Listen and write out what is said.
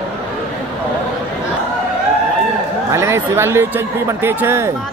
ហើយនេះសេវាលាចេញពីបន្ទាយជើ។